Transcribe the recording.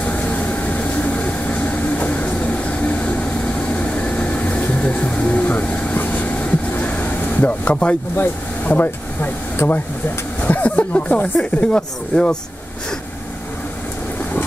緊張しますね。では乾杯。乾杯。乾杯。乾杯。乾杯。いただきます。いただきます。